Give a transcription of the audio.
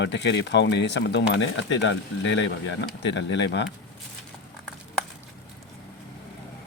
တကယ်တွေဖောင်းနေဆက်မသုံးပါနဲ့အသစ်သာလဲလိုက်ပါဗျာနော်အသစ်သာလဲလိုက်ပါ။